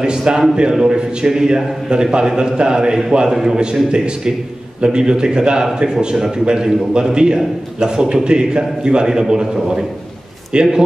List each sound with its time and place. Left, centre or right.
0.0 s a man's voice: centre
4.8 s a man's voice: right